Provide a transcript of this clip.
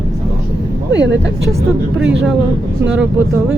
Ну, я не так часто приїжджала на роботу, але.